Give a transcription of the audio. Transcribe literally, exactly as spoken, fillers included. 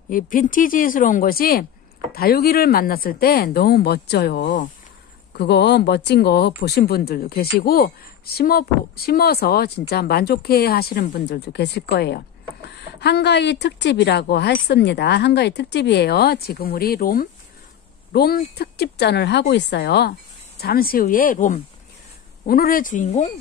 이 빈티지스러운 것이 다육이를 만났을 때 너무 멋져요. 그거 멋진 거 보신 분들도 계시고 심어, 심어서 진짜 만족해 하시는 분들도 계실 거예요. 한가위 특집이라고 했습니다. 한가위 특집이에요. 지금 우리 롬, 롬 특집전을 하고 있어요. 잠시 후에 롬. 오늘의 주인공.